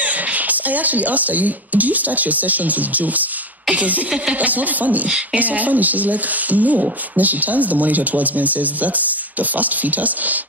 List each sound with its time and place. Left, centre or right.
0.0 s speech: right
5.0 s speech: right
5.4 s speech: right